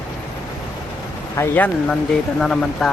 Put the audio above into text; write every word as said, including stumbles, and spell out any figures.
Ayan, nandito na naman tayo.